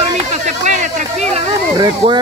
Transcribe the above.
Se puede, tranquila, vamos. Recuerda.